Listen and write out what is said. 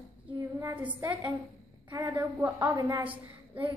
The United States and Canada were organized. They